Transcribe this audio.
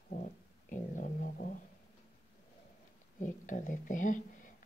और इन दोनों को एक कर देते हैं।